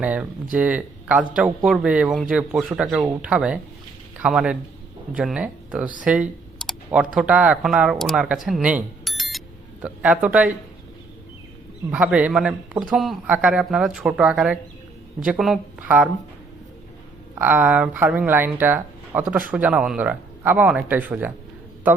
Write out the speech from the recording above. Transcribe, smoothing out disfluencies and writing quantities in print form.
যে কাজটাও করবে এবং যে পশুটাকে উঠাবে খামারের জন্যে, তো সেই অর্থটা এখন আর ওনার কাছে নেই। তো এতটাই ভাবে মানে প্রথম আকারে আপনারা ছোট আকারে যে কোনো ফার্মিং লাইনটা অতটা সোজা না বন্ধুরা, আবার অনেকটাই সোজা। তবে।